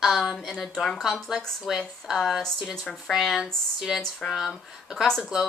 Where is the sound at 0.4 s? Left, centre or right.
Centre.